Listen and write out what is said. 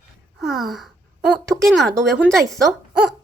아, 토깽아, 너 왜 혼자 있어? 어?